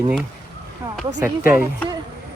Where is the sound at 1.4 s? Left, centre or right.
Centre.